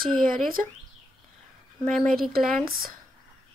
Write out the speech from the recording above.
Here is mammary glands.